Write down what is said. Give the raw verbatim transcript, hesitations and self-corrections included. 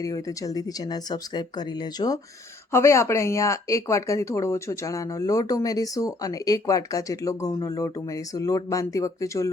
હોય તો જલ્દીથી ચેનલ સબસ્ક્રાઈબ કરી લેજો. હવે આપણે અહીંયા એક વાટકાથી થોડો ઓછો ચણાનો લોટ ઉમેરીશું અને એક વાટકા જેટલો ઘઉંનો લોટ ઉમેરીશું. લોટ બાંધતી વખતે જો